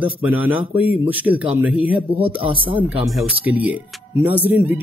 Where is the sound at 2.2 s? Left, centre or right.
Right.